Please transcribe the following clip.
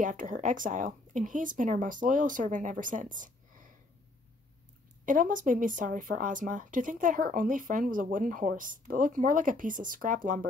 After her exile, and he's been her most loyal servant ever since. It almost made me sorry for Ozma to think that her only friend was a wooden horse that looked more like a piece of scrap lumber.